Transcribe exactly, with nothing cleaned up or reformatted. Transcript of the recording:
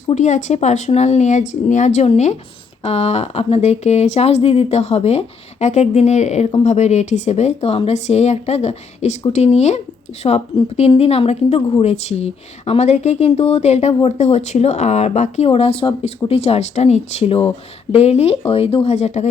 Scooty আছে personal নেওয়ার নেওয়ার জন্যে আপনাদেরকে চার্জ দিয়ে দিতে হবে এক এক দিনের এরকমভাবে রেট হিসেবে। তো আমরা সেই একটা স্কুটি নিয়ে সব তিন দিন আমরা কিন্তু ঘুরেছি। আমাদেরকে কিন্তু তেলটা ভরতে হচ্ছিলো, আর বাকি ওরা সব স্কুটি চার্জটা নিচ্ছিলো ডেইলি ওই দু হাজার টাকা।